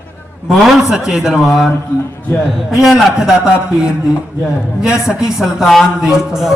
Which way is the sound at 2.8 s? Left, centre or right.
Centre.